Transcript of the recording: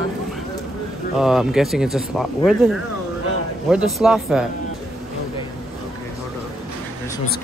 I'm guessing it's a sloth. Where the sloth at? Okay, hold up. There's some.